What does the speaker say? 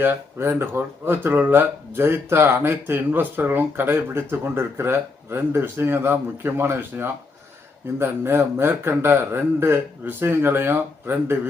வேண்டுகோள். உலகத்தில் உள்ள ஜெயித்த அனைத்து இன்வெஸ்டர்களும் கடைபிடித்து கொண்டிருக்கிற ரெண்டு விஷயங்க தான் முக்கியமான விஷயம். இந்த மேற்கண்ட ரெண்டு விஷயங்களையும் ரெண்டு.